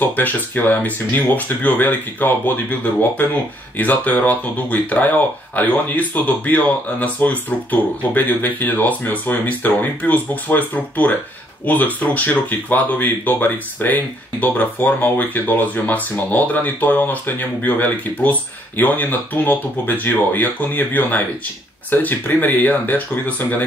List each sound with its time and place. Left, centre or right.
0.0 s speech: left